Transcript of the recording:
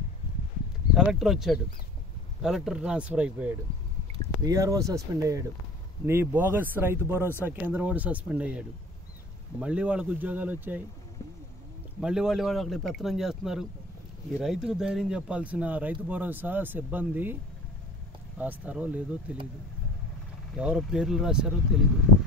Collector వచ్చాడు, collector transfer అయిపోయాడు, VRO suspend అయ్యాడు, నీ బోగస్ రైతు భరోసా కేంద్రం వాడు సస్పెండ్ అయ్యాడు. మళ్ళీ వాళ్ళకు ఉద్యోగాలు వచ్చాయి, మళ్ళీ వాళ్ళు అక్కడ పెత్తనం చేస్తున్నారు. ఈ రైతుకు ధైర్యం చెప్పాల్సిన రైతు భరోసా సిబ్బంది రాస్తారో లేదో తెలియదు, ఎవరు పేర్లు రాశారో తెలియదు.